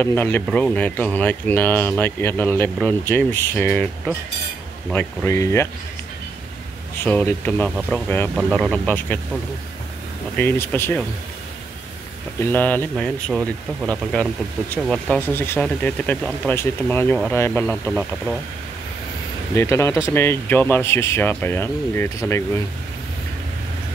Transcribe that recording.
Na LeBron, ito Nike na Nike Air na LeBron James, ito Nike React. Solid to mga kapro, kaya panlaro ng basketball. Oh. Makinis pa siya. Oh. Ilalim, ayan, solid pa. Wala pang garang pudpud siya. 1,685 lang ang price nito, mga new arrival lang ito mga kapro. Oh. Dito lang ito sa may Jomar Shoe Shop, ayan. Dito sa may